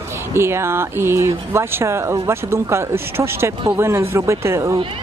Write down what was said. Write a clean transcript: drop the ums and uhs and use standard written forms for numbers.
І ваша думка, що ще повинен зробити?